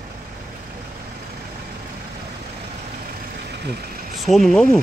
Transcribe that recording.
Сонун го бул.